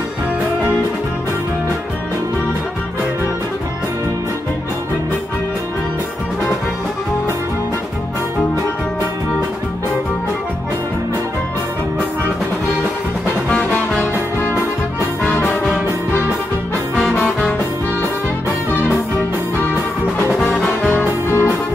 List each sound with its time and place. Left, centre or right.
20.9 s music: left